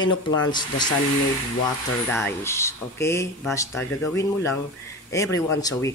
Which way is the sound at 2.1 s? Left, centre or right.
Centre.